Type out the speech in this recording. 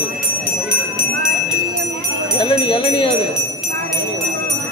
இளநீ இளநீ அது.